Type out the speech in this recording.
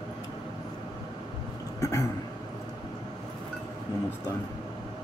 I'm almost done.